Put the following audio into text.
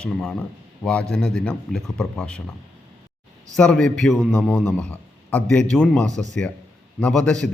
വാചനദിനം ലഘുപ്രഭാഷണം. സർവേഭ്യോ നമോ നമഃ. അദ്യ ജൂൺ മാസസ്യ 19.